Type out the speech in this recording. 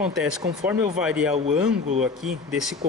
Acontece, conforme eu variar o ângulo aqui desse